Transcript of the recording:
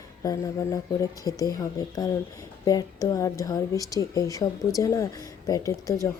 রান্নাবান্না করে খেতেই হবে, কারণ পেট তো আর ঝড় বৃষ্টি এইসব বোঝে না। পেটের তো যখন।